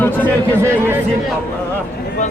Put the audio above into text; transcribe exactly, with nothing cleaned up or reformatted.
Herkese yetsin.